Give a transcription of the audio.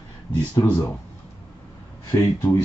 de extrusão. Feito o